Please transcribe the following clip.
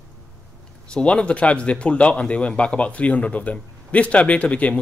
So one of the tribes, they pulled out and they went back, about 300 of them. This tribe later became